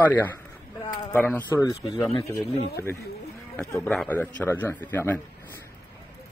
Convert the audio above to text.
Parlano solo ed esclusivamente dell'Inter, vedi? Ho detto brava, c'ha ragione effettivamente.